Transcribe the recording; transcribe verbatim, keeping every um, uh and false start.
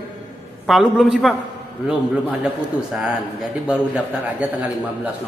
Palu belum sih, Pak? Belum, belum ada putusan. Jadi baru daftar aja tanggal lima belas.